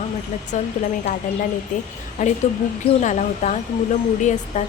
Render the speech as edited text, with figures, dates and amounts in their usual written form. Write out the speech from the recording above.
म्हटलं चल तुला मी गार्डनला नेते. आणि तो बुक घेऊन आला होता. मुलं मुडी असतात.